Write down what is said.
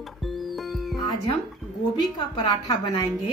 आज हम गोभी का पराठा बनाएंगे।